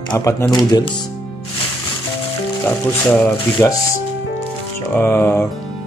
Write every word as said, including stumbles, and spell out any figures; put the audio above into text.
Apat na noodles. Tapos uh, bigas. Tsaka.